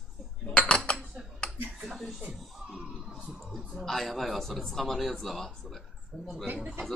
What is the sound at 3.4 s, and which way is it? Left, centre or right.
Speech, centre.